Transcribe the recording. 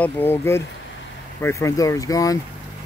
All good. Right front door is gone.